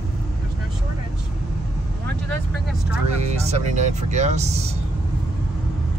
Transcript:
There's no shortage. Why'd you guys bring a Starbucks? $3.79 for gas.